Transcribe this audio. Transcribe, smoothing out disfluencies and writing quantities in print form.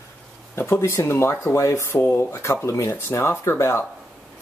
Now put this in the microwave for a couple of minutes. Now after about